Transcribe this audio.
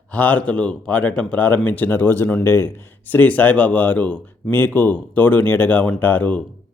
హారతులు పాడటం ప్రారంభించిన రోజు నుండే శ్రీ సాయిబాబా వారు మీకు తోడు నీడగా ఉంటారు.